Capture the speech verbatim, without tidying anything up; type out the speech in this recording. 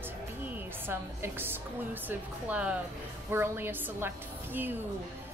To be some exclusive club where only a select few.